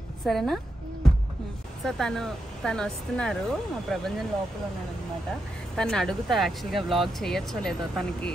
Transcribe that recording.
సరేనా? సో తను వస్తున్నారు, మా ప్రభంజన్ లోపల ఉన్నాడు అనమాట. తను అడుగుతా యాక్చువల్గా వ్లాగ్ చేయొచ్చో లేదో, తనకి.